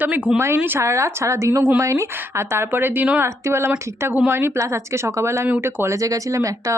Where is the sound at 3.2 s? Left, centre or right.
Right.